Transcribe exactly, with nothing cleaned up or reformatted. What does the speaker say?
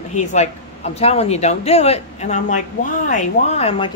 He's like, I'm telling you, don't do it. And I'm like, why? Why? I'm like,